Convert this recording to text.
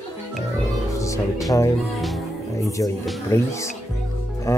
For some time, enjoying the breeze.